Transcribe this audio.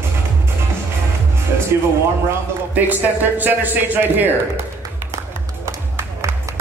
Let's give a warm round of applause. Take center stage right here.